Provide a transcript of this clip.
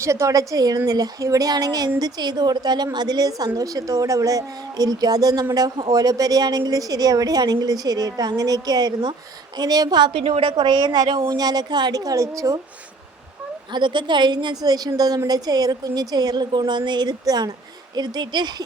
സന്തോഷത്തോടെ ചെയ്യണമെന്നില്ല. ഇവിടെയാണെങ്കിൽ എന്ത് ചെയ്തു കൊടുത്താലും അതിൽ സന്തോഷത്തോടെ അവൾ ഇരിക്കും. അത് നമ്മുടെ ഓലപ്പെരയാണെങ്കിലും ശരി, എവിടെയാണെങ്കിലും ശരി കേട്ടോ. അങ്ങനെയൊക്കെ ആയിരുന്നു. അങ്ങനെ പാപ്പിന്റെ കൂടെ കുറേ നേരം ഊഞ്ഞാലൊക്കെ ആടി കളിച്ചു. അതൊക്കെ കഴിഞ്ഞ ശേഷം എന്താ നമ്മുടെ ചെയർ, കുഞ്ഞു ചെയറിൽ കൊണ്ടുവന്ന് ഇരുത്തുകയാണ്. ഇരുത്തിയിട്ട്.